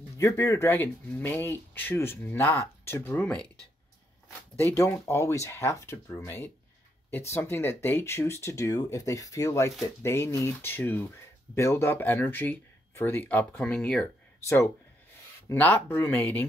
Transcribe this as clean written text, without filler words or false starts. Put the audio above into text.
Your bearded dragon may choose not to brumate. They don't always have to brumate. It's something that they choose to do if they feel like that they need to build up energy for the upcoming year. So, not brumating